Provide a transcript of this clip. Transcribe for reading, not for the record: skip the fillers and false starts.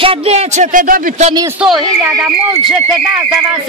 Kad nećete dobiti oni 100.000, molit ćete nas da vas